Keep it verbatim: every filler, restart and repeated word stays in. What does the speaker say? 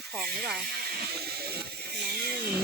ของหรือเปล่า ไหน